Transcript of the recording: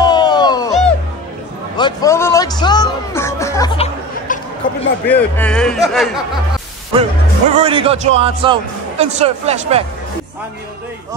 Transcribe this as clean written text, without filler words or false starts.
Like father, like son. Copy my beard. Hey, hey, hey. We've already got your answer. Insert flashback.